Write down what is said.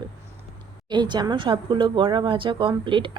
এই যে আমার সবগুলো বড়া ভাজা কমপ্লিট।